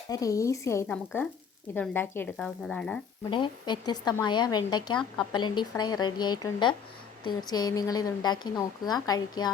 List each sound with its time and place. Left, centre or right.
0.1 s a woman's voice: centre
3.2 s a woman's voice: centre